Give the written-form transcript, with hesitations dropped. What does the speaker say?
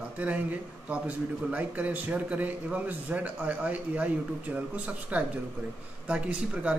लाते रहेंगे। तो आप इस वीडियो को लाइक करें, शेयर करें एवं इस ZIIAI YouTube channel को सब्सक्राइब जरूर करें ताकि इसी प्रकार।